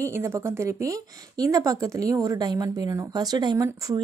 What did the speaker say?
இந்த பக்கம் திருப்பி இந்த பக்கத்துலேயும் ஒரு டைமண்ட் பின்னணும். First diamond full.